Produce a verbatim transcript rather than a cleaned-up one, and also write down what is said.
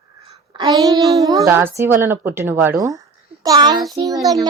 అయినను దాసి వలన పుట్టినవాడు దాసి వలన.